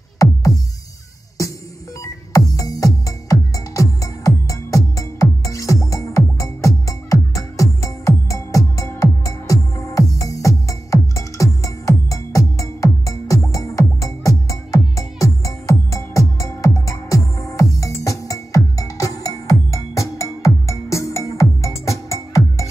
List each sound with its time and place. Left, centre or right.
0.2 s music: left
2.3 s music: left